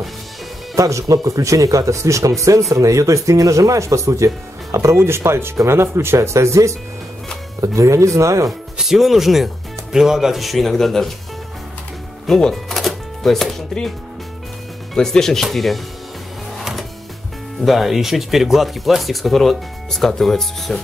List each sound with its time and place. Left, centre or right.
0.7 s speech: right
4.7 s speech: right
8.7 s speech: centre
12.4 s music: centre
15.0 s speech: centre
16.5 s printer: centre
17.6 s speech: centre